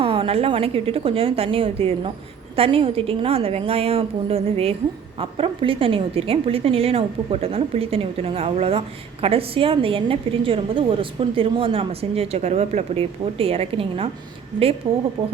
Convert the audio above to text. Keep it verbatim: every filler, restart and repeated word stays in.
நல்லா வணக்கி விட்டுட்டு கொஞ்சம் தண்ணி ஊற்றிடணும். தண்ணி ஊற்றிட்டிங்கன்னா அந்த வெங்காயம் பூண்டு வந்து வேகும். அப்புறம் புளி தண்ணி ஊற்றிருக்கேன். புளி தண்ணியிலே நான் உப்பு போட்டதால புளி தண்ணி ஊற்றணுங்க, அவ்வளோதான். கடைசியாக அந்த எண்ணெய் பிரிஞ்சு வரும்போது ஒரு ஸ்பூன் திரும்பவும் அந்த நம்ம செஞ்சு வச்ச கருவேப்பிலை பொடியை போட்டு இறக்குனிங்கன்னா அப்படியே போக போக.